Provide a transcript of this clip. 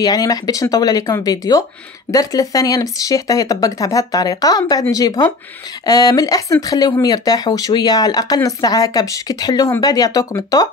يعني ما حبيتش نطول عليكم الفيديو. درت للثانيه نفس الشيء حتى هي طبقتها بهذه الطريقة. ومن بعد نجيبهم، من الأحسن تخليوهم يرتاحوا شوية، على الأقل نص ساعة هكا باش كي تحلوهم بعد يعطوكم الطوع.